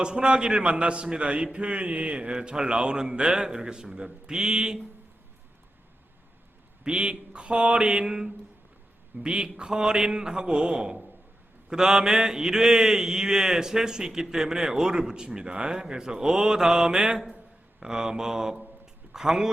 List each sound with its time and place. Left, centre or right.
0.0 s mantra: centre
1.5 s speech: right
6.8 s mantra: centre
9.1 s speech: centre